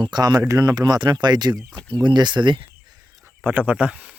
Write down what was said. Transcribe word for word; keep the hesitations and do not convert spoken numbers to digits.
కామారెడ్డిలో ఉన్నప్పుడు మాత్రమే ఫైవ్ జీ గుంజేస్తుంది పట పట.